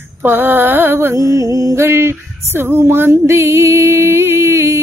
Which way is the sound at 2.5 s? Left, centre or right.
Right.